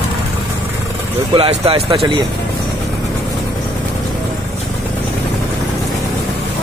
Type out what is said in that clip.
बिल्कुल आहिस्ता आहिस्ता चलिए।